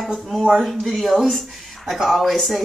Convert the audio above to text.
With more videos, like I always say.